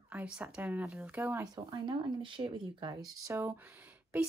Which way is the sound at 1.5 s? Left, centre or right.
Right.